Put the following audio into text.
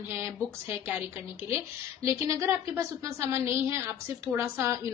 है, बुक्स है कैरी करने के लिए। लेकिन अगर आपके पास उतना सामान नहीं है, आप सिर्फ थोड़ा सा